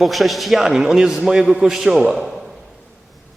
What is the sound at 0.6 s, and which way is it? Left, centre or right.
A man's voice, centre.